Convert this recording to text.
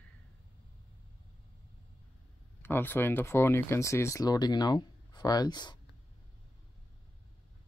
Also in the phone you can see it's loading now files.